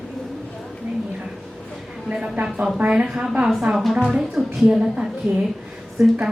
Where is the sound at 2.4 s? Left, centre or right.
Centre.